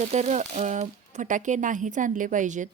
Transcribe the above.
तर फटाके नाहीच आणले पाहिजेत.